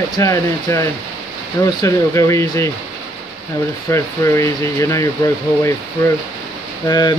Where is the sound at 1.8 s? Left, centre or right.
Centre.